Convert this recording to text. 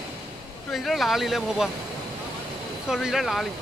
准一点拉力来，婆婆，测试一点拉力。